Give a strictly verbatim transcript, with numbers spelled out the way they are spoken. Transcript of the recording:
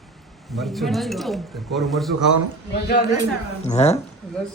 મરચું, કોરું મરચું ખાવાનું હે.